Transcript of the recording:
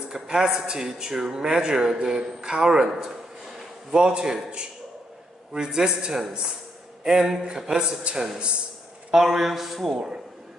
Capacity to measure the current, voltage, resistance, and capacitance. Warrior 4.